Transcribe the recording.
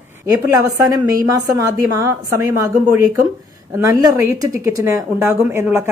April അവസാനം May മാസം ആദ്യം ആ സമയമാകുമ്പോഴേക്കും നല്ല റേറ്റ് ടിക്കറ്റിന് ഉണ്ടാകും എന്നുള്ള.